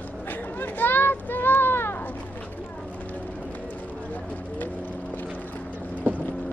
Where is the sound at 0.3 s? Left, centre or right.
Left.